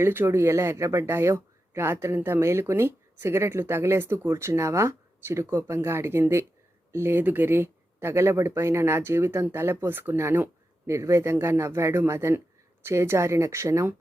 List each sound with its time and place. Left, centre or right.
0.0 s speech: right